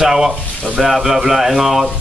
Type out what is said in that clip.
Shower, blah, blah, blah, hang out.